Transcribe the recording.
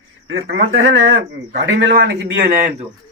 એટલે તમારે તો છે ને ગાડી મેલવાની છે બિયો ને એમ તો.